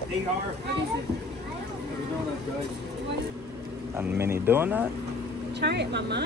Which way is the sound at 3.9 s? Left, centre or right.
Centre.